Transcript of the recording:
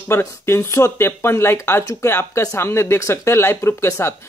पर 353 लाइक आ चुके हैं, आपके सामने देख सकते हैं लाइव प्रूफ के साथ।